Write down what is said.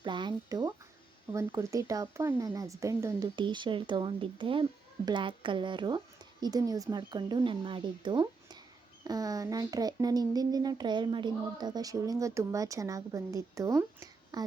Pant, ಒಂದು kurti top and ನನ್ನ husband ಒಂದು ಟೀ ಶರ್ಟ್ ತೊಗೊಂಡಿದ್ದೆ, ಬ್ಲ್ಯಾಕ್ ಕಲರು. ಇದನ್ನು ಯೂಸ್ ಮಾಡಿಕೊಂಡು ನಾನು ಮಾಡಿದ್ದು. ನಾನು ಹಿಂದಿನ ದಿನ ಟ್ರಯಲ್ ಮಾಡಿ ನೋಡಿದಾಗ ಶಿವಲಿಂಗ ತುಂಬ ಚೆನ್ನಾಗಿ ಬಂದಿತ್ತು.